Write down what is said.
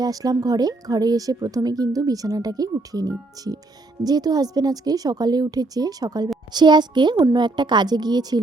আসলাম ঘরে। ঘরে এসে প্রথমে কিন্তু বিছানাটাকে উঠিয়ে নিচ্ছি। যেহেতু হাজব্যান্ড আজকে সকালে উঠেছে, সকাল সে আজকে অন্য একটা কাজে গিয়েছিল।